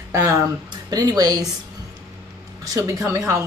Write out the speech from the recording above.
But anyways, she'll be coming home.